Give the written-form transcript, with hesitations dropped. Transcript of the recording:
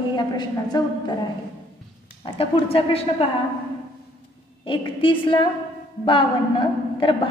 हे या प्रश्नाचं उत्तर आहे. आता पुढचा प्रश्न पहा. 31ला 52 तर.